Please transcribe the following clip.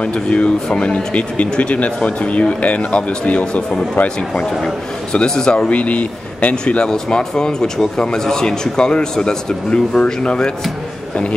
Point of view, from an intuitiveness point of view, and obviously also from a pricing point of view. So this is our really entry-level smartphones, which will come, as you see, in two colors. So that's the blue version of it, and